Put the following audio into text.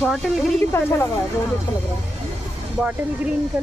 Bottle green अच्छा लग रहा है, बहुत अच्छा लग रहा है। Bottle green.